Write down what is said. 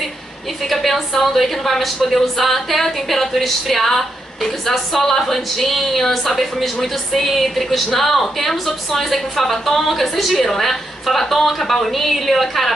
E fica pensando aí que não vai mais poder usar até a temperatura esfriar. Tem que usar só lavandinha, só perfumes muito cítricos. Não, temos opções aí com fava tonka, vocês viram, né? Fava tonka, baunilha,